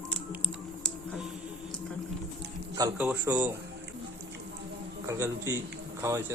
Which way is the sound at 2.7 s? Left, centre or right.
Centre.